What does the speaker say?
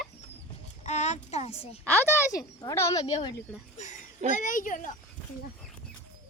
આવતા હશે. આવતા હશે. હડો, અમે બે હોય નીકળ્યા.